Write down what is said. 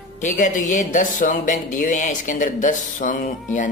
ठीक है, तो ये 10 सॉन्ग बैंक दिए हुए हैं, इसके अंदर 10 सॉन्ग।